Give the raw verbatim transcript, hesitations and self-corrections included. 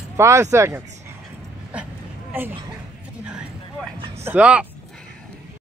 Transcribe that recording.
Five seconds. Stop.